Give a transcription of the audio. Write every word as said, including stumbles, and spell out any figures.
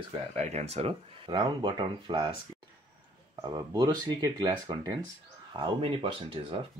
यसको right answer हो round bottom flask. अब borosilicate glass contains how many percentage of?